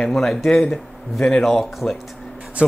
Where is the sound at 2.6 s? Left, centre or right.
Right.